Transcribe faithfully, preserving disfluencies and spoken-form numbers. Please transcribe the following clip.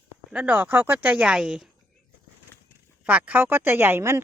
แล้วดอกเขาก็จะใหญ่ ฝักเขาก็จะใหญ่เหมือน